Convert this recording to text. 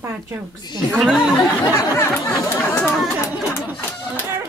Bad jokes.